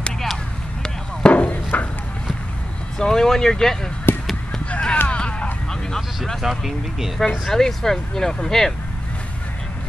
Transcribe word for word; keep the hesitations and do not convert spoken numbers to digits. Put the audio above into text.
It's the only one you're getting. And the shit talking begins. From at least from you know from him.